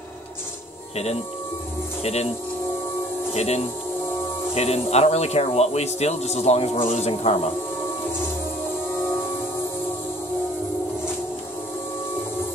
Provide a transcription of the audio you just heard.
Hidden. Hidden. Hidden. Hidden. I don't really care what we steal, just as long as we're losing karma.